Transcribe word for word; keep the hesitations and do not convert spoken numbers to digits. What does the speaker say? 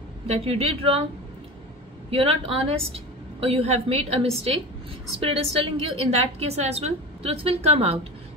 that you did wrong, you're not honest, or you have made a mistake, Spirit is telling you in that case as well, truth will come out.